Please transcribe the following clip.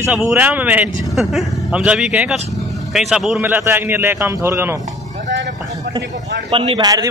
सबूर है हमें, हम जब भी कहें कहीं सबूर मिला तो नहीं ले काम थोड़ गनो पन्नी फाड़ दी।